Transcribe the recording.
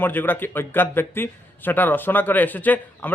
যেগুলা কি অজ্ঞাত ব্যক্তি সেটা রচনা করে এসেছে। আমরা।